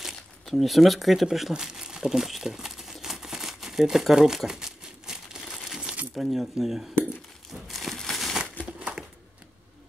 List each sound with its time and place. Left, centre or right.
0.0 s speech: centre
1.5 s crumpling: centre
5.8 s coin: centre
6.1 s speech: centre
7.6 s crumpling: centre